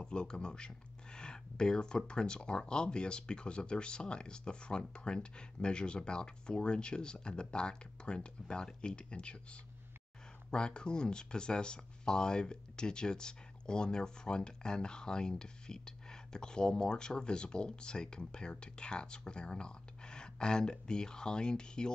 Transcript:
Locomotion. Bear footprints are obvious because of their size. The front print measures about 4 inches and the back print about 8 inches. Raccoons possess 5 digits on their front and hind feet. The claw marks are visible, say compared to cats where they are not, and the hind heel